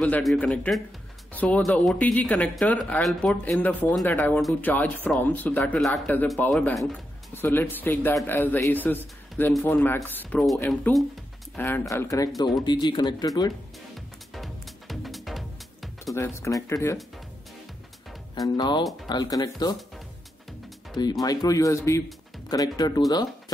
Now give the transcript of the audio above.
That we have connected. So the OTG connector I'll put in the phone that I want to charge from, so that will act as a power bank. So let's take that as the Asus Zenfone Max Pro M2, and I'll connect the OTG connector to it. So that's connected here. And now I'll connect the micro USB connector to the